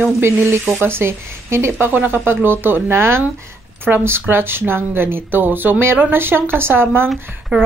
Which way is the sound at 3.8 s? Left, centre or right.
Right.